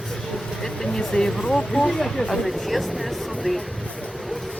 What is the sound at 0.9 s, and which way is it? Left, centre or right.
Speech, left.